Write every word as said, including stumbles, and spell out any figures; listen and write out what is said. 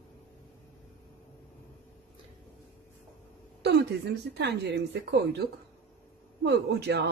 Domatesimizi tenceremize koyduk. Ocağa.